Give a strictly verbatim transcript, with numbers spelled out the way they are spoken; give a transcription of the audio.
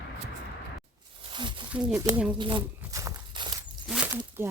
มันเห็ดอีหยังพี่น้อง เห็ดยา